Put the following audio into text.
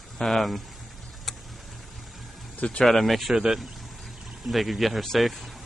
To try to make sure that they could get her safe.